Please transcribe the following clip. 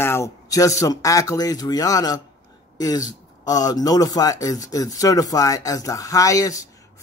Now, just some accolades. Rihanna is certified as the highest